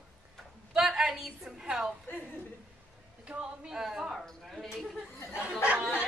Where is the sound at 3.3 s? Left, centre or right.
Centre.